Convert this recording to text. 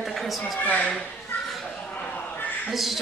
The Christmas party. This is